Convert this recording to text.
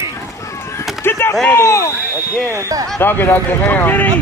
Get that ball! Again, Nugget at the helm.